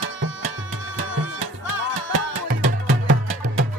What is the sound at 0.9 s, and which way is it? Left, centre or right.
Music, right.